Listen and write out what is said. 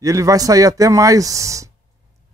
E ele vai sair até mais.